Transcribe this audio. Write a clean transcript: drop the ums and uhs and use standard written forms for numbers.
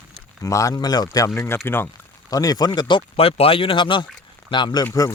หมานมาแล้วแต้มหนึ่งครับพี่น้อง ตอนนี้ฝนก็ตกปล่อยๆอยู่นะครับเนาะน้ำเริ่มเพิ่ม